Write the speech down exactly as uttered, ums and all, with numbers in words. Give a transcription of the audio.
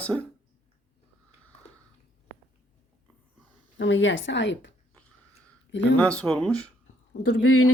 Ama yerse ayıp. Biliyor musun? E, nasıl olmuş? Dur büyüğünü.